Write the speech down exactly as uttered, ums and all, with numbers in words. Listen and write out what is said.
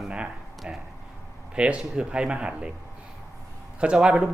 นะ Page ก็คือไพ่มหาดเล็ก เขาจะวาดเป็นรูป